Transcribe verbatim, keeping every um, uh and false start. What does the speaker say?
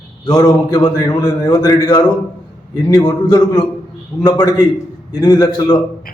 గౌరవ ముఖ్యమంత్రి ఎనుముల రేవంత్ రెడ్డి గారు ఎన్ని ఒడిదుడుకులు ఉన్నప్పటికీ ఎనిమిది లక్షల.